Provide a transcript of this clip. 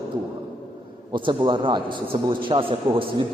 Туга. Оце була радість, оце був час якогось.